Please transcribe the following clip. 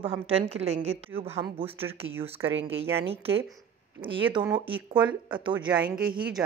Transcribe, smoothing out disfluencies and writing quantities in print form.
हम 10 की लेंगे, ट्यूब हम बूस्टर की यूज़ करेंगे, यानी कि ये दोनों इक्वल तो जाएंगे ही।